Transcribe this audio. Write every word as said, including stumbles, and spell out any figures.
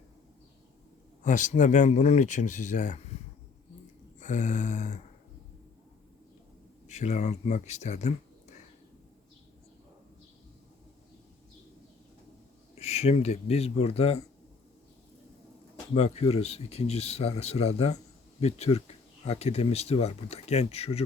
Aslında ben bunun için size eee şeyler anlatmak isterdim. Şimdi biz burada bakıyoruz, ikinci sırada bir Türk akademisti var burada. Genç çocuk.